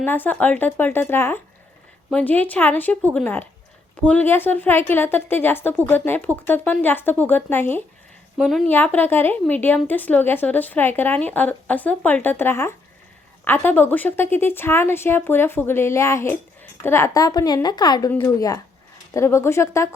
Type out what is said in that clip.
असं अलटत पलटत राहा, म्हणजे हे छान असे फुगणार. फुल गॅसवर फ्राय केला तर ते जास्त फुगत नाही, फुगतात पण जास्त फुगत नाही. म्हणून या प्रकारे मीडियम ते स्लो गॅसवरच फ्राय करा आणि असं पलटत राहा. आता बघू शकता किती छान अशा ह्या पुऱ्या फुगलेल्या आहेत. तर आता आपण यांना काढून घेऊया. तर बघू शकता.